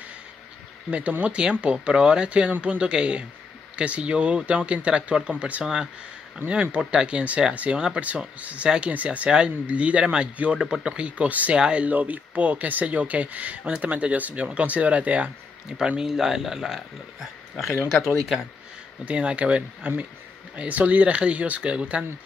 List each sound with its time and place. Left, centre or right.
0.8 s speech: right
8.6 s speech: centre
8.9 s speech: right
10.6 s speech: centre
10.9 s speech: right
11.5 s speech: centre
16.0 s speech: centre
19.0 s speech: right